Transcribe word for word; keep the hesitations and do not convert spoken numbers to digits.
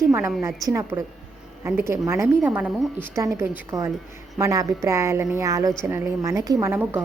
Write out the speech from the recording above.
మనం నచ్చినప్పుడు. అందుకే మన మీద మనము ఇష్టాన్ని పెంచుకోవాలి. మన అభిప్రాయాలని, ఆలోచనలని మనకి మనము.